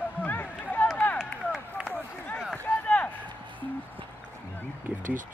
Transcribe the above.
Gifty's